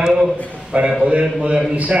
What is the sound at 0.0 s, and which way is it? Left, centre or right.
Speech, centre.